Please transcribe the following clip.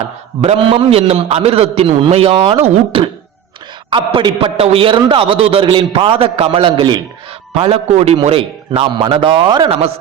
பிரம்மம் என்னும் அமிர்தத்தின் உண்மையான ஊற்று. அப்படிப்பட்ட உயர்ந்த அவதூதர்களின் பாத கமலங்களில் பல கோடி முறை நாம் மனதார.